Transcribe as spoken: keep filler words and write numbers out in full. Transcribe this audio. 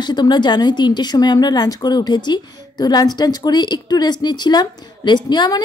তোমরা জানোই তিনটের সময় আমরা লাঞ্চ করে উঠেছি। তো লাঞ্চ টাঞ্চ করে একটু রেস্ট নিচ্ছিলাম। রেস্ট নেওয়া মানে।